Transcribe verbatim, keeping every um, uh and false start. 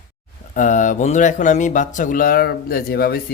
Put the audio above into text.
বন্ধুরা, এখন আমি বাচ্চাগুলার যেভাবে।